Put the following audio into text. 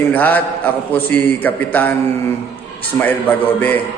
Lahat, ako po si Kapitan Ismael Bagobe.